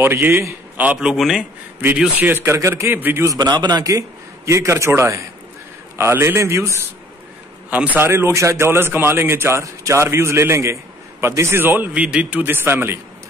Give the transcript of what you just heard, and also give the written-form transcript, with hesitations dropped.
और ये आप लोगों ने वीडियोस शेयर कर करके, वीडियोस बना बना के ये कर छोड़ा है। ले लें व्यूज, हम सारे लोग शायद डॉलर्स कमा लेंगे, चार चार व्यूज ले लेंगे, but this is all we did to this family.